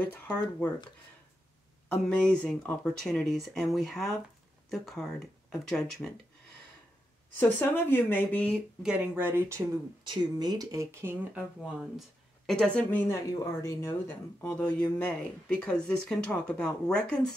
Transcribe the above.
With hard work, amazing opportunities. And we have the card of Judgment. So some of you may be getting ready to meet a King of Wands. It doesn't mean that you already know them, although you may, because this can talk about